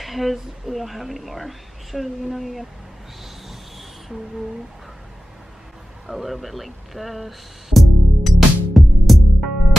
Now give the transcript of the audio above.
Because we don't have any more. So you know you gotta swoop a little bit like this.